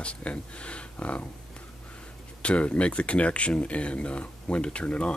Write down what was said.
and to make the connection and when to turn it on.